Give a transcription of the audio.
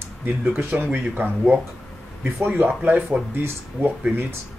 The location where you can work. Before you apply for this work permit,